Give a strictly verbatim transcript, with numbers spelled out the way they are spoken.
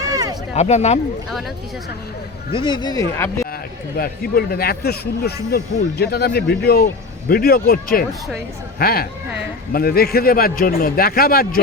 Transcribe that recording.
আপনার নাম? আমার নাম তৃষা সামন্ত। দিদি দিদি আপনি আহ, কি বলবেন, এত সুন্দর সুন্দর ফুল যেটা আপনি ভিডিও ভিডিও করছেন? অবশ্যই। হ্যাঁ, হ্যাঁ। মানে রেখে দেবার জন্য, দেখাবার জন্য।